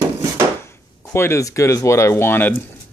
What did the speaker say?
quite as good as what I wanted.